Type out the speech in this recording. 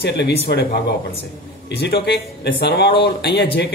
એટલે 20 વડે ભાગવા પડશે. Is it okay? એટલે સરવાળો અહીંયા જે.